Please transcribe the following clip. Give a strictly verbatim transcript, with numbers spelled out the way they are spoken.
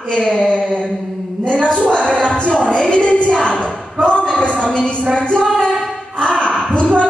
eh, nella sua relazione evidenziato come questa amministrazione ha puntualmente